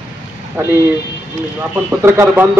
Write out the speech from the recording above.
आणि आपण पत्रकार बांधव.